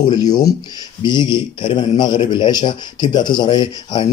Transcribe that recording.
اليوم بيجي تقريبا المغرب العشاء تبدا تظهر إيه على.